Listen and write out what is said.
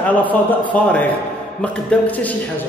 على فضاء فارغ، ما قدامك حتى شي حاجة.